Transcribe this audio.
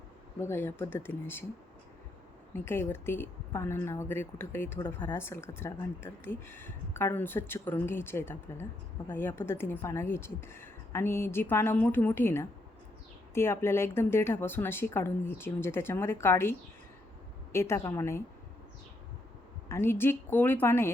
बघा या पद्धतीने अशी. आणि काही वरती पानांना वगैरे कुठं काही थोडंफार असेल कचरा घाण तर ते काढून स्वच्छ करून घ्यायचे आहेत आपल्याला. बघा या पद्धतीने पानं घ्यायची आहेत आणि जी पानं मोठी मोठी आहे ना ती आपल्याला एकदम देठापासून अशी काढून घ्यायची, म्हणजे त्याच्यामध्ये काडी येता कामा नये. आणि जी कोवळी पानं आहेत.